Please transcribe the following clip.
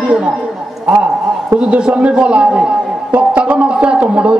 দিও না। হ্যাঁ, হুজুরদের সামনে বলা আরে বক্তাগণ নফস এত মোড়।